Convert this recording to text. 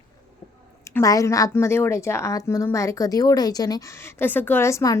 बाहेरून आतमध्ये ओढायच्या, आतमधून बाहेर कधी ओढायच्या नाही. तसं कळस मांडून.